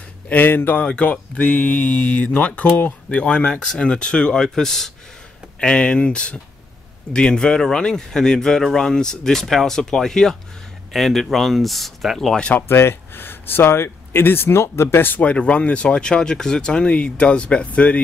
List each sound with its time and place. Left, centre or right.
0.3 s speech: left
0.8 s speech: left; by 12.4 s centre
12.6 s speech: left
15.0 s speech: left